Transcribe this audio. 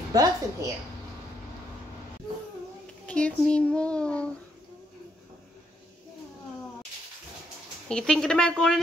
Birth in here. Give me more. Are you thinking about going in?